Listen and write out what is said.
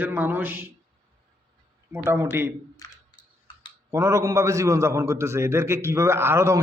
মানুষ মোটামুটি কোনোরকমভাবে জীবনযাপন করতেছে, এদেরকে কিভাবে আরও ধ্বংস।